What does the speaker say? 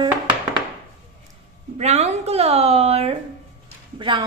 Brown color, brown.